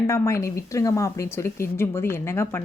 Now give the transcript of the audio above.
வேண்டாம்மா என்னை விட்டுருங்கம்மா அப்படின்னு சொல்லி கெஞ்சும் போது என்னங்க பண்ண.